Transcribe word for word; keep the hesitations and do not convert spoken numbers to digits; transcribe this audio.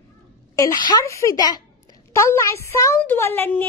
الحرف ده طلع ال sound ولا ال name؟